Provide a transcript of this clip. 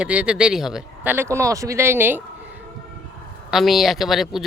যেতে যেতে দেরি হবে, তাহলে কোনো অসুবিধাই নেই, আমি একেবারে পুজো।